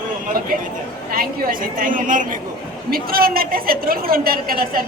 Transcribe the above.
Okay, thank you అండి, thank you. మిత్రులు ఉన్నట్టే శత్రువులు కూడా ఉంటారు కదా సార్.